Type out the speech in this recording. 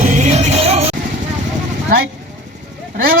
Right.